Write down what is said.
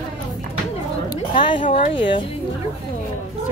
Hi, how are you? Wonderful.